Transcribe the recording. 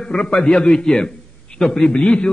Проповедуйте, что приблизилось.